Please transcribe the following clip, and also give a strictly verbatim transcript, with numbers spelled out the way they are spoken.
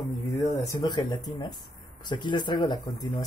Mi video de haciendo gelatinas, pues aquí les traigo la continuación.